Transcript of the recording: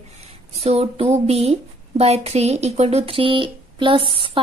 So 2b by 3 equal to 3 plus